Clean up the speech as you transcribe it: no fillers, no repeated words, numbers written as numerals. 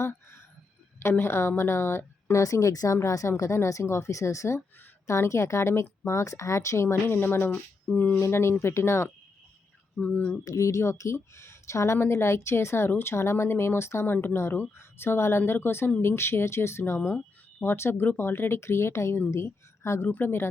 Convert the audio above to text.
మన nursing exam రాసాం కదా, నర్సింగ్ ఆఫీసర్స్, దానికి academic marks add చేయమని నిన్న నేను పెట్టిన వీడియోకి చాలామంది లైక్ చేశారు, చాలామంది మేము వస్తామంటున్నారు. సో వాళ్ళందరి కోసం లింక్ షేర్ చేస్తున్నాము. WhatsApp group already create అయి ఉంది. ఆ గ్రూప్లో మీరు.